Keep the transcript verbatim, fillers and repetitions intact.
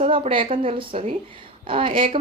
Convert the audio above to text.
అప్పుడు ఏకం తెలుస్తుంది. ఏకం.